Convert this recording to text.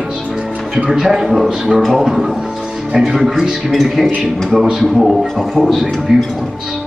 To protect those who are vulnerable, and to increase communication with those who hold opposing viewpoints.